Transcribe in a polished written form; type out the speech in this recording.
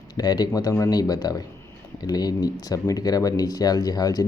ડાયરેક્ટમાં તમને નહીં બતાવે. એટલે એ સબમિટ કર્યા બાદ નીચે હાલ જે.